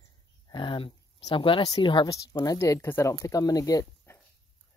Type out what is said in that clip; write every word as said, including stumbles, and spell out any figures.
Um, so I'm glad I seed harvested when I did, 'cause I don't think I'm gonna get